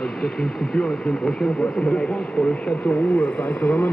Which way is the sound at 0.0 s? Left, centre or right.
Centre.